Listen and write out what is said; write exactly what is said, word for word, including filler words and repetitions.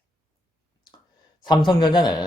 삼성전자는